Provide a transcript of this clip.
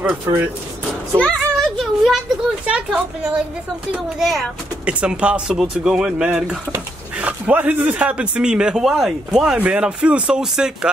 For it. So yeah, like, we have to go inside to open it. Like there's something over there. It's impossible to go in, man. Why does this happen to me, man? Why? Why, man? I'm feeling so sick.